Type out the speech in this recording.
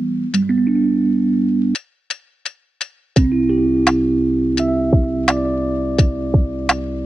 (no speech)